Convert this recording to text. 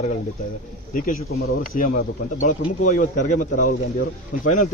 ನಡೀತಾ ಇದೆ. ಡಿ.ಕೆ. ಶಿವಕುಮಾರ್ ಅವರು ಸಿಎಂ ಆಗಬೇಕು ಅಂತ ಬಹಳ ಪ್ರಮುಖವಾಗಿ ಇವತ್ತು ಖರ್ಗೆ ಮತ್ತು ರಾಹುಲ್ ಗಾಂಧಿ ಅವರು ಒಂದು ಫೈನಲ್.